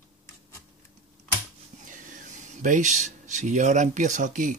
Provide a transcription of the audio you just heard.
¿Veis? Si yo ahora empiezo aquí.